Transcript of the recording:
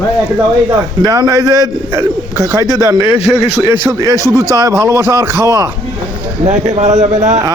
দেন, এই যে খাইতে দেন। এ শুধু চায় ভালোবাসা আর খাওয়া। মারা যাবে না।